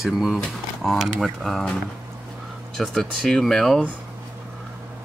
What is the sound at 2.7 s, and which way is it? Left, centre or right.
Speech, centre.